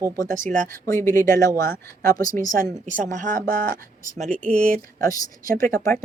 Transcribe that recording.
Pupunta sila, bumibili dalawa, tapos minsan isang mahaba, tapos maliit, tapos syempre kapartner.